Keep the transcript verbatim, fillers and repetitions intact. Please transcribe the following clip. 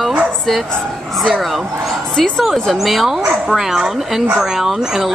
Six zero. Cecil is a male, brown and brown and a